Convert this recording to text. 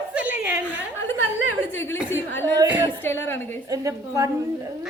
അത് നല്ല അവള് ജഗിളി ചെയ്യും. നല്ലൊരു ഫ്രീ സ്റ്റൈലറാണ് ഗൈസ്. എന്റെ പണ്ട്.